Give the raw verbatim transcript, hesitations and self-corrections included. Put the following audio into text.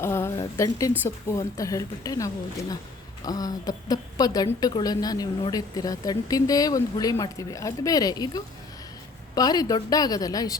ದಂಟಿನ ಸೊಪ್ಪು ಅಂತ ಹೇಳಿಬಿಟ್ಟೆ ನಾವು ಇದನ್ನು ದಪ್ಪ ದಪ್ಪ ದಂಟುಗಳನ್ನು ನೀವು ನೋಡಿರ್ತೀರ. ದಂಟಿಂದೇ ಒಂದು ಹುಳಿ ಮಾಡ್ತೀವಿ, ಅದು ಬೇರೆ. ಇದು ಭಾರಿ ದೊಡ್ಡ ಆಗೋದಲ್ಲ ಇಷ್ಟು.